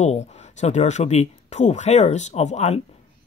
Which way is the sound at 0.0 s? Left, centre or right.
Left.